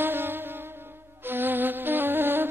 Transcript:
(no speech)